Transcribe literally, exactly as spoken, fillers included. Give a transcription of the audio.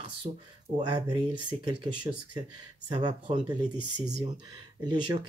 Ou avril, c'est quelque chose que ça va prendre les décisions. Les gens.